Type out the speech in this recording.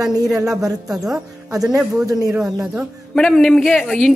ನೀರೆಲ್ಲ ಬರುತ್ತದು, ಅದನ್ನೇ ಬೂದು ನೀರು ಅನ್ನೋದು. ಮೇಡಮ್, ನಿಮಗೆ.